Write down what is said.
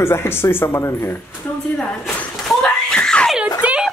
There's actually someone in here. Don't say that. Oh my God, David!